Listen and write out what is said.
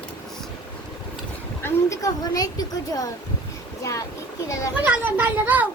আমি তো কখনো একটু জল যা কি দাদা। দাও।